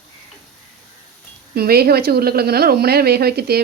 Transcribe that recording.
வேக வச்சு உருளைக்கிழங்குனால ரொம்ப நேரம் வேக வைக்க தேவை.